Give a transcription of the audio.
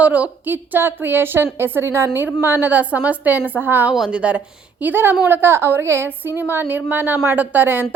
ಅವರು ಕಿಚ್ಚ ಕ್ರಿಯೇಷನ್ ಹೆಸರಿನ ನಿರ್ಮಾಣದ ಸಂಸ್ಥೆಯನ್ನು ಸಹ ಹೊಂದಿದ್ದಾರೆ. ಇದರ ಮೂಲಕ ಅವರಿಗೆ ಸಿನಿಮಾ ನಿರ್ಮಾಣ ಮಾಡುತ್ತಾರೆ ಅಂತ.